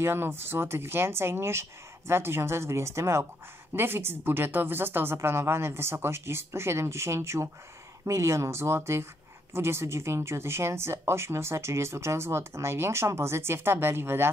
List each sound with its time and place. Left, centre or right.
0.0 s speech: right